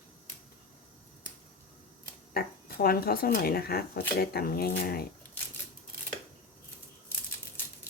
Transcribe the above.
ตัดทอนเขาสักหน่อยนะคะเขาจะได้ตำง่ายๆ